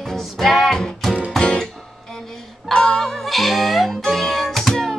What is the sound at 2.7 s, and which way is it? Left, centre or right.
Music, centre.